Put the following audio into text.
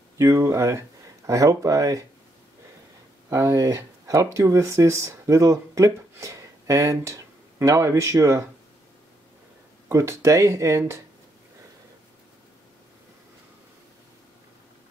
I hope I helped you with this little clip, and now I wish you a good day and.